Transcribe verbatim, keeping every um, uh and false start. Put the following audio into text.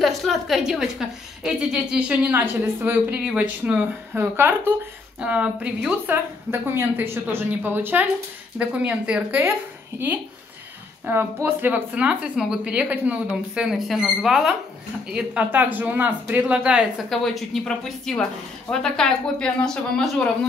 Сладкая девочка. Эти дети еще не начали свою прививочную карту. Привьются. Документы еще тоже не получали. Документы эр ка эф. И после вакцинации смогут переехать в новый дом. Цены все назвала. И, а также у нас предлагается, кого я чуть не пропустила, вот такая копия нашего мажора.